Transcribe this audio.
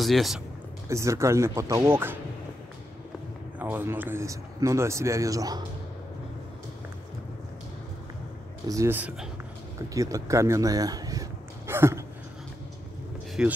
Здесь зеркальный потолок. А возможно здесь. Ну да, себя вижу. Здесь какие-то каменные фишки.